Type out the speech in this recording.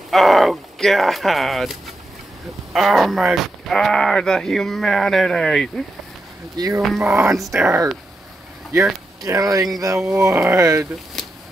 Oh God! Oh my God, the humanity! You monster! You're killing the wood!